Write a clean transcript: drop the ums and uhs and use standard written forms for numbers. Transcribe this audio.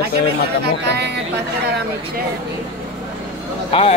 Hay que meterle acá en el pastel a la Michelle. Ah,